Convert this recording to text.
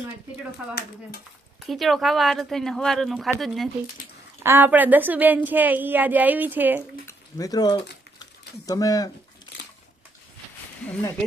ખીચડો ખાવા હાટું છે. ખીચડો ખાવા હારું થઈને હવારનું ખાધું જ નથી. આ આપણા દસુબેન છે, એ આજે આવી છે. મિત્રો, તમે અમને.